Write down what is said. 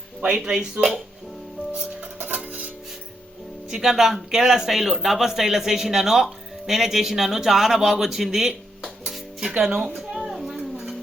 White rice, chicken రా Kerala style, డాబా స్టైల్లో చేసినాను, నేనే చేసినాను. చాలా బాగా వచ్చింది చికెను.